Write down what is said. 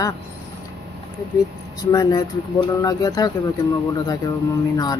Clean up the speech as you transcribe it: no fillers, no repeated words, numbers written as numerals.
फिर बीच में नेत्विक बोलने लग गया था कि मैं बोला था कि वो मम्मी नहा।